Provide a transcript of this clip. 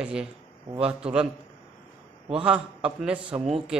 चाहिए। वह तुरंत वहाँ अपने समूह के।